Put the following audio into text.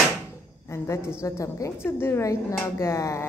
And that is what I'm going to do right now, guys.